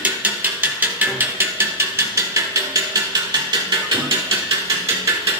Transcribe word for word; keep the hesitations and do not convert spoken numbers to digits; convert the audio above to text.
(no speech)